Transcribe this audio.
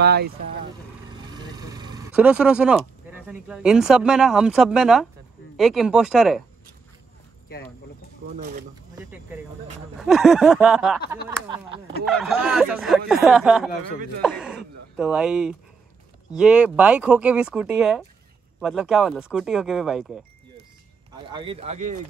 भाई साहब सुनो सुनो सुनो, इन सब में ना, हम सब में ना एक इम्पोस्टर है। क्या है बोलो तो? कौन है बोलो? मुझे टेक करेगा। तो भाई ये बाइक होके भी स्कूटी है, मतलब क्या मतलब स्कूटी होके भी बाइक है। आगे आगे।